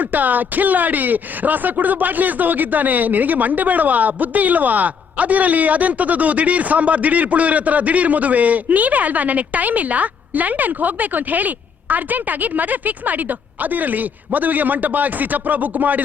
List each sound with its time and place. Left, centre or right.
0.0 s speech: right